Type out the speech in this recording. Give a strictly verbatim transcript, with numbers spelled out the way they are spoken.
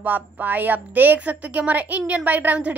भाई आप देख सकते हो कि हमारा Indian bike driving.